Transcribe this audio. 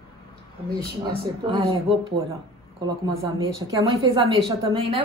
Ameixinha você põe? Ah, é, vou pôr, ó. Coloca umas ameixas aqui. A mãe fez ameixa também, né,